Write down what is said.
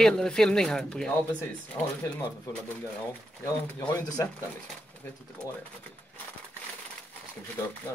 Filmning här på G. Ja, precis. Ja, du filmar för fulla buggar. Ja, jag har ju inte sett den liksom. Jag vet inte vad det är för film. Jag ska försöka öppna.